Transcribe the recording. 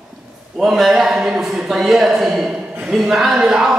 وما يحمل في طياته من معاني العظمة.